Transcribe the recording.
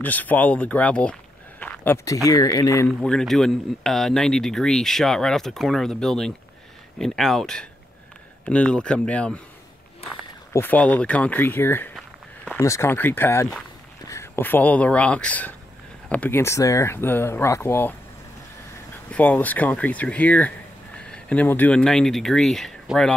Just follow the gravel up to here, and then we're going to do a 90-degree shot right off the corner of the building and out, and then it'll come down. We'll follow the concrete here on this concrete pad. We'll follow the rocks up against there, the rock wall. Follow this concrete through here, and then we'll do a 90-degree right off.